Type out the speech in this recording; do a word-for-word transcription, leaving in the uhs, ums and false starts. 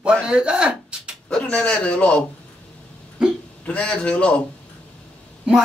Bwana eh. Tunenete ĩũlũ. Tunenete ĩũlũ.